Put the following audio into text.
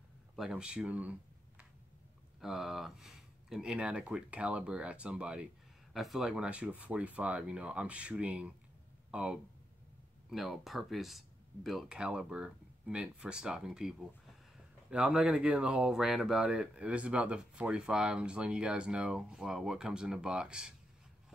Like I'm shooting an inadequate caliber at somebody. I feel like when I shoot a 45, you know, I'm shooting a purpose-built caliber meant for stopping people. Now, I'm not going to get in the whole rant about it. This is about the 45. I'm just letting you guys know what comes in the box.